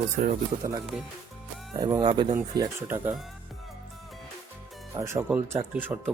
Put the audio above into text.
বছরের অভিজ্ঞতা লাগবে এবং আবেদন ফি 100 টাকা। আর সকল চাকরি শর্ত।